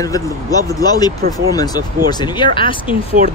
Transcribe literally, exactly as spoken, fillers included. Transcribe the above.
And with, with lovely performance, of course. And we are asking for.